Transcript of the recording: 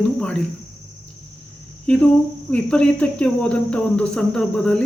ಮಾಡಿಲ್ಲ. ಇದು ವಿಪರೀತಕ್ಕೆ ಹೋದಂಥ ಒಂದು ಸಂದರ್ಭದಲ್ಲಿ.